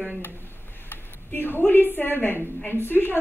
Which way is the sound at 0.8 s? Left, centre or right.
Left.